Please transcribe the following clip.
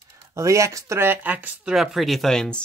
The extra, extra pretty things.